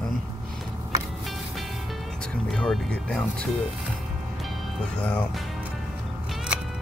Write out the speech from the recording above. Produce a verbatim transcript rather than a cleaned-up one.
It's gonna be hard to get down to it without.